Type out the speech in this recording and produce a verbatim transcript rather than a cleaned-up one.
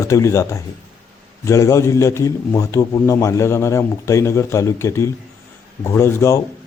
वर्तवली जात आहे. जळगाव जिल्ह्यातील महत्त्वपूर्ण मानल्या जाणाऱ्या मुक्ताईनगर तालुक्यातील घोडसगाव.